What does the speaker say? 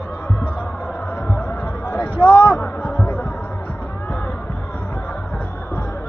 Presyo!